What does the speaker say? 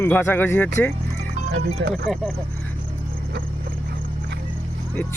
ঘষাঘষি হচ্ছে।